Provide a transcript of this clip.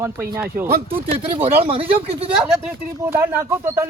પૈના છો. પણ તું તેતરી બોડાળ મને જેમ કીધું તે? અલે તેતરી પોડાળ નાખો તો તને.